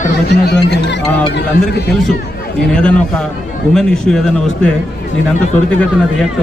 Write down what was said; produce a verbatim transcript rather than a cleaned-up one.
ఇక్కడికి వచ్చినటువంటి ఆ, వీళ్ళందరికీ తెలుసు, నేను ఏదైనా ఒక ఉమెన్ ఇష్యూ ఏదైనా వస్తే నేను ఎంత త్వరితగతిన రియాక్ట్.